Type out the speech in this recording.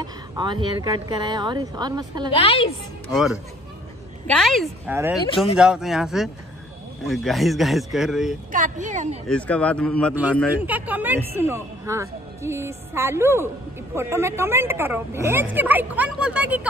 और hair cut कराया और मस्का लगा। गाइस और गाइस, अरे तुम जाओ तो यहाँ से, गाइस गाइस कर रही है। काटिएगा नहीं। इसका बात मत मानना। इनका कमेंट सुनो। हाँ। कि सालू फोटो में कमेंट करो भेज के। भाई कौन बोलता है कि?